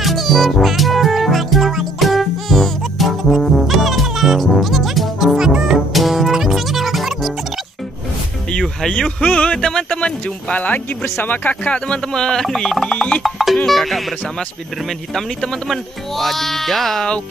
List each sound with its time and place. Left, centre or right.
0.0 s music: centre
8.5 s music: left
9.5 s speech: centre
10.5 s speech: left
11.2 s speech: left
11.6 s speech: left
12.0 s speech: centre
13.2 s music: centre
14.9 s speech: centre